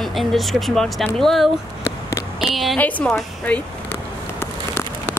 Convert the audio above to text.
In the description box down below. And ASMR, ready?